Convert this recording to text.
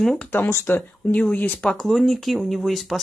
Потому что у него есть поклонники, у него есть